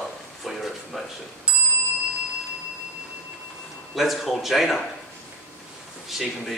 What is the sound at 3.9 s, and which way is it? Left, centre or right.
Speech, centre.